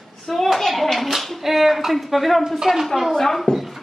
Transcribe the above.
Så, jag tänkte på, vi har en present också.